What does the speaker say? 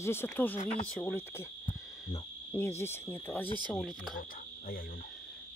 Здесь вот тоже, видите, улитки. No. Нет, здесь нету, а здесь улитка. Ahí hay uno.